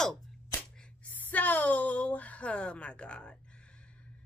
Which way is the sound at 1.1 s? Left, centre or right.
Left.